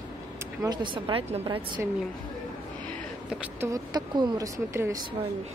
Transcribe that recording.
Можно собрать, набрать самим. Так что вот такую мы рассмотрели с вами.